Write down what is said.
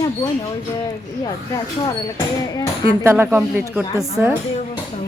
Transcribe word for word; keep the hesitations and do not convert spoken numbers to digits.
তিনতলা কমপ্লিট করতেছে।